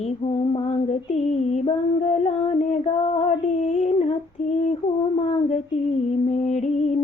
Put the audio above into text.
હું માંગતી બંગલાને ગાડી, નથી હું માંગતી મેડી.